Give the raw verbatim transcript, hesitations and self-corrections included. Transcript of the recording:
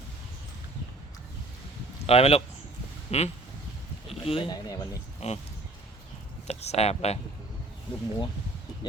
อร่อยไหมลูก หืม ไปไหนเนี่ยวันนี้ แซ่บๆเลย ลูกหมู